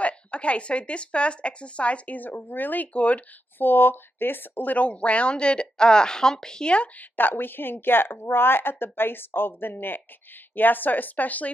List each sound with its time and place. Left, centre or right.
0.0 s speech: left
2.1 s speech: left
2.9 s speech: left
3.5 s speech: left; by 6.7 s centre
7.0 s speech: left
10.5 s speech: left